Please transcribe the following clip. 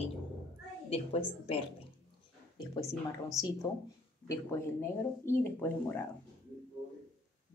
Después verde, después cimarroncito, después el negro y después el morado.